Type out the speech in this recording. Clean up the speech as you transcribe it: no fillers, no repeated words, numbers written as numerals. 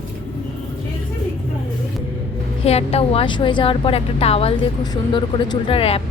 হেয়ারটা wash হয়ে যাওয়ার পর একটা টাওয়াল দিয়ে খুব সুন্দর করে চুলটা র্যাপ।